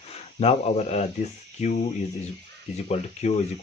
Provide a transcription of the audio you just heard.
Now our this Q is equal to Q is equal.